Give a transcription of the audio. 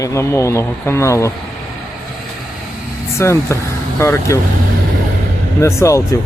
Україномовного каналу. Центр Харків, не Салтів.